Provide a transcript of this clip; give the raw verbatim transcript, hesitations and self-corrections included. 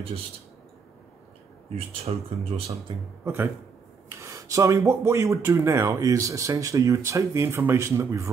Just use tokens or something. Okay. So, I mean, what, what you would do now is essentially you would take the information that we've